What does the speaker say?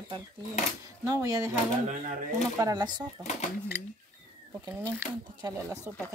Partido. No, voy a dejar uno para la sopa. Porque a mí me encanta echarle la sopa.